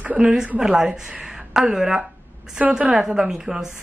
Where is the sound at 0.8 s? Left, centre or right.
Centre.